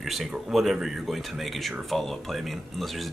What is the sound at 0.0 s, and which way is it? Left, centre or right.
Speech, centre.